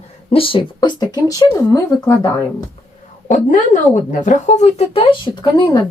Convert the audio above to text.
Не шив. Ось таким чином ми викладаємо. Одне на одне. Враховуйте те, що тканина